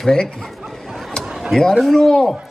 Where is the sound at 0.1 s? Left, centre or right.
Centre.